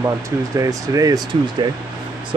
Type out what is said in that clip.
On Tuesdays. Today is Tuesday. So